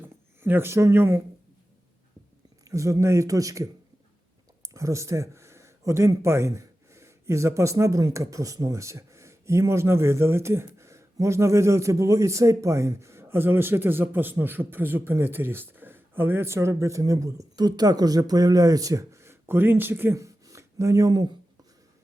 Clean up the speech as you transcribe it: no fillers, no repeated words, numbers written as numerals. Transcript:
Якщо в ньому з однієї точки росте один пагін і запасна брунька проснулася, її можна видалити. Можна видалити було і цей пагін, а залишити запасну, щоб призупинити ріст. Але я цього робити не буду. Тут також вже появляються корінчики на ньому.